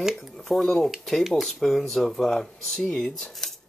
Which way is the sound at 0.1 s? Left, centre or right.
Centre.